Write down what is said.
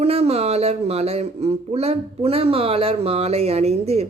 புனமாலர் மாலை அணிந்து.